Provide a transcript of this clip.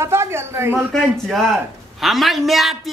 कतऽ गेल रही? मलकाइन छियै। हमर माय।